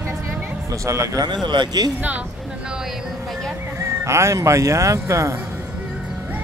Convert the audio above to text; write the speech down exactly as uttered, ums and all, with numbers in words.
¿Los alacranes de aquí? No, no, no, en Vallarta. Ah, en Vallarta.